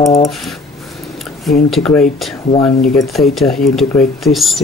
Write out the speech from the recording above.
Half, you integrate 1, you get theta, you integrate this,